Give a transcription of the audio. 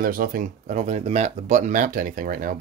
There's nothing, I don't think the button mapped to anything right now.